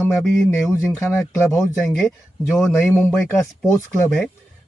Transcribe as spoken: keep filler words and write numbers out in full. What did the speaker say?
हम अभी Nehru Gymkhana club house जाएंगे, जो नई मुंबई का स्पोर्ट्स क्लब है।